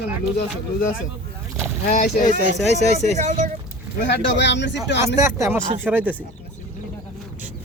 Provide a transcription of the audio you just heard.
Loose আছে, loose আছে। হ্যাঁ, আইসে। আইসে আইসে আইসে আইসে। ওই হেডটা ভাই, আপনার সিটটা। আস্তে আস্তে, আমার সিট সরাইতেছি।